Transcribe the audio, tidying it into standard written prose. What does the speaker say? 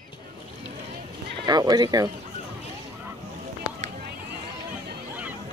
Oh, where'd he go?